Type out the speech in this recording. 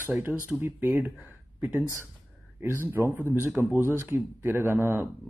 Writers to be paid pittance. It isn't wrong for the music composers कि तेरा गाना।